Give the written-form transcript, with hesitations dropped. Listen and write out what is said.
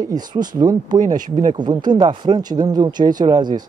Iisus, luând pâine și binecuvântând, a frânt și dându-i ucenicilor, a zis: